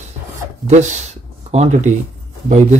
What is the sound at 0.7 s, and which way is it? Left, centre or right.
Speech, right.